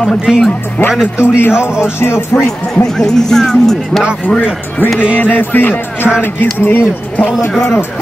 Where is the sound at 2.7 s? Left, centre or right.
Centre.